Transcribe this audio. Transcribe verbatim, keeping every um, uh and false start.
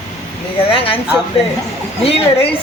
நீங்க தான் கான்செப்ட். நீங்க.